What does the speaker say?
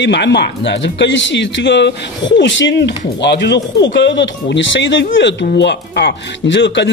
满满的，这根系这个护心土啊，就是护根的土，你塞的越多啊，你这个根。